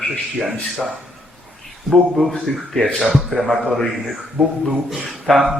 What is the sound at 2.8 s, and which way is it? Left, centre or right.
Speech, centre.